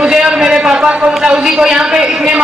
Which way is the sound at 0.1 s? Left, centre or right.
Centre.